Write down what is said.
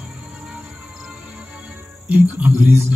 इक अंग्रेज।